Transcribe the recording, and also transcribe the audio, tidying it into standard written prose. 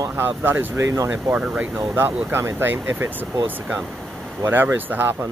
Have, that is really not important right now. That will come in time if it's supposed to come. Whatever is to happen.